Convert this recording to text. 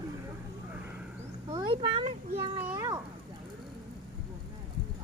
เฮ้ยป้ามันเอียงแล้ว